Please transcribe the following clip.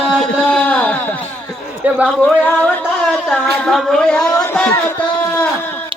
હતા. એ બાબો આવતા હતા, બાબો આવતા હતા.